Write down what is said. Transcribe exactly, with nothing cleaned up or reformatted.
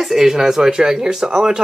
Asian Eyes White Dragon here, so I want to talk.